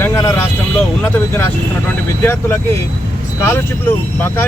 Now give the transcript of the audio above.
తెలంగాణ రాష్ట్రంలో ఉన్నత విద్యను ఆశిస్తున్నటువంటి విద్యార్థులకి స్కాలర్షిప్లు బకాయి.